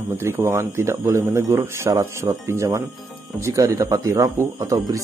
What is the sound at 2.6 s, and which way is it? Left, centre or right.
Speech, right.